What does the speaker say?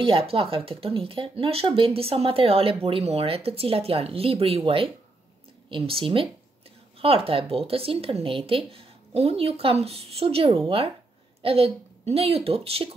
E pllakave tektonike na shërbejnë disa materiale burimore, të cilat janë libri juaj i mësimit, harta e botës, interneti. Unë ju kam sugjeruar edhe në YouTube të shikoni.